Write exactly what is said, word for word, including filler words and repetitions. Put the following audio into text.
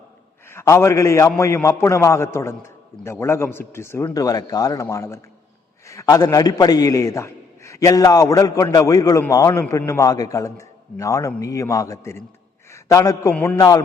அவர்களே அம்மையும் அப்பனுமாக தொடர்ந்து இந்த உலகம் சுற்றி சுழன்று வர காரணமானவர்கள். அதன் அடிப்படையிலேதான் எல்லா உடல் கொண்ட உயிர்களும் ஆணும் பெண்ணுமாக கலந்து நானும் நீயுமாக தெரிந்து தனக்கும் முன்னால்.